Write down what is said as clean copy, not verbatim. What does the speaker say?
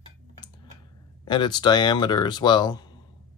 and its diameter as well.